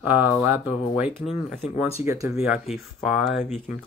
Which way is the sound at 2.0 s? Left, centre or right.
Centre.